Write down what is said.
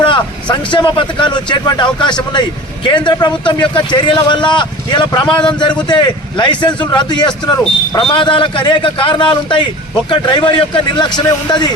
కూడా సంక్షేమ పథకాలు వచ్చేటువంటి అవకాశం ఉన్నాయి. కేంద్ర ప్రభుత్వం యొక్క చర్యల వల్ల ఇలా ప్రమాదం జరిగితే లైసెన్సులు రద్దు చేస్తున్నారు. ప్రమాదాలకు అనేక కారణాలు ఉంటాయి. ఒక్క డ్రైవర్ యొక్క నిర్లక్ష్యమే ఉండదు.